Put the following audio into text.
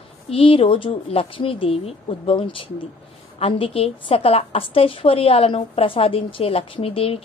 ఈ రోజు లక్ష్మీదేవి ఉద్భవించింది. అందుకే సకల అష్టైశ్వర్యాలను ప్రసాదించే లక్ష్మీదేవికి.